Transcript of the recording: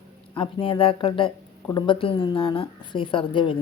അഭിനേതാക്കളുടെ കുടുംബത്തിൽ നിന്നാണ് ശ്രീ സർജ വരുന്നത്.